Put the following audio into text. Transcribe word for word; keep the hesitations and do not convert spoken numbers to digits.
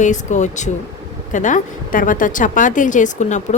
వేసుకోవచ్చు కదా. తర్వాత చపాతీలు చేసుకున్నప్పుడు.